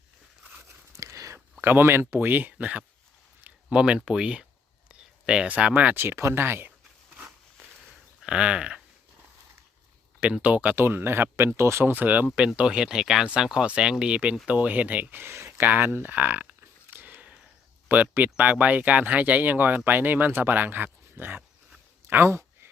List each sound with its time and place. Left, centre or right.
0.9 s a sound: right
1.6 s speech: right
8.2 s speech: centre
10.2 s speech: centre
12.5 s speech: centre
16.9 s a sound: right
17.8 s speech: centre